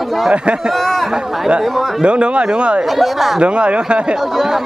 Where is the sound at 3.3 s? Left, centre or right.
Right.